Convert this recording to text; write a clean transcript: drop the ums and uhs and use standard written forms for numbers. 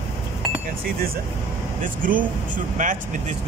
You can see this, this groove should match with this.